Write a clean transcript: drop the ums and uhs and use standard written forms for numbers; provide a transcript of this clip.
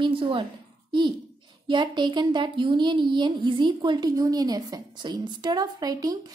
Means what? E. You have taken that union En is equal to union Fn. So instead of writing